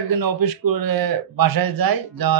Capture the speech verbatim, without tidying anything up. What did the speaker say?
একদিন অফিস করে বাসায় যাই, যাওয়ার।